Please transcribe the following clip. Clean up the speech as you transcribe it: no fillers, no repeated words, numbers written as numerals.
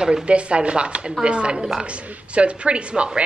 Cover this side of the box and this side of the box. So it's pretty small, right?